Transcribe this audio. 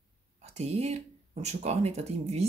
An dir und schon gar nicht an deinem.